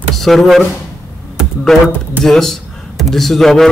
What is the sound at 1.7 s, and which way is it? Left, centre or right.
A man's voice, centre.